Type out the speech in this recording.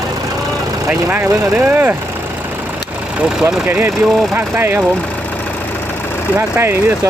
ไปยิมากันเบิ่งกันเด้อ ตกสวนมะเขือเทศอยู่ภาคใต้ครับผม ที่ภาคใต้นี่มีแต่สวน